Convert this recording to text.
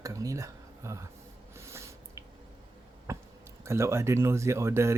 Ni lah. Kalau ada nausea or diarrhea.